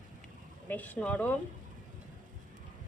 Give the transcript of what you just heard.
বেশ নরম।